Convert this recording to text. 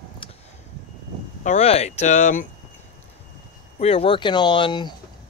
All right, we are working on